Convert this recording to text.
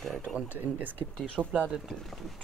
Und es gibt die Schublade.